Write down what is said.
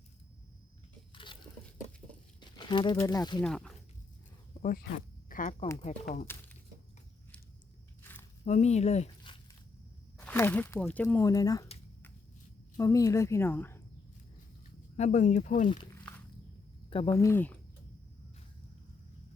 หาไปเบิดแล้วพี่น้อง โอ้ยขากล่องแขกของ บ่มีเลย ได้เห็ดปวกจะโมเลยเนาะ บ่มีเลยพี่น้อง มาเบิ่งอยู่พ่น กับบ่มี